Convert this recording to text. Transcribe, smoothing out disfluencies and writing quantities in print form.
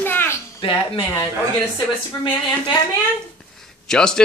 Batman. Oh, you gonna sit with Superman and Batman? Justin.